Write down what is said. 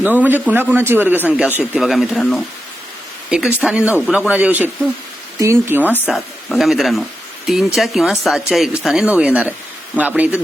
9 म्हणजे कुणाकुणाची वर्गसंख्या असू शकते? बघा मित्रांनो, एकक स्थानी 9 कुणाकुणाच्या येऊ शकतो? 3 किंवा 7. बघा मित्रांनो, 3च्या किंवा 7च्या एकक स्थानी 9 येणार आहे. मग आपण इथे.